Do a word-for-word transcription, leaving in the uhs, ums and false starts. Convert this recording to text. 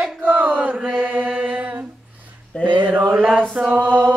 Correr, pero las